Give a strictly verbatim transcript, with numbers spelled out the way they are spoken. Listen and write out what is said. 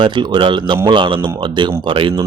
ഒരാൾ നമ്മളാണെന്നും അദ്ദേഹം പറയുന്നുണ്ട്.